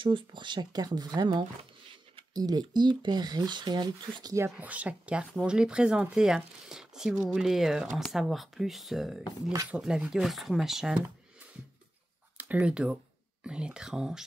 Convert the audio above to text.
Chose pour chaque carte, vraiment. Il est hyper riche. Regardez tout ce qu'il y a pour chaque carte. Bon, je l'ai présenté, hein. Si vous voulez en savoir plus, la vidéo est sur ma chaîne. Le dos, les tranches.